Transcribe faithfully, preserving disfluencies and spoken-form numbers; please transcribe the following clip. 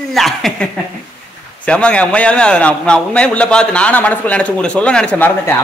செம்மங்க உண்மையாலுமே. அதை நான் நான் உண்மையே உள்ள பார்த்து நானா மனசுக்குள்ள நினைச்சு உங்களுக்கு சொல்ல நினைச்ச மறந்துட்டேன்.